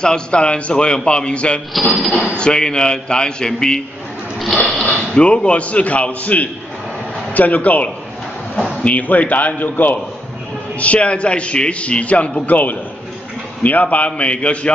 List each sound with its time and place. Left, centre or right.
0.0 s a man's voice: centre
1.7 s speech: centre
2.3 s speech: centre
4.8 s a man's voice: left
10.8 s a man's voice: left